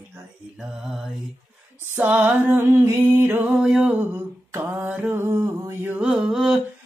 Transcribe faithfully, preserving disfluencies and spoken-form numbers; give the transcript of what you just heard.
लाई लाई सारङ्गी रोयो कारोयो।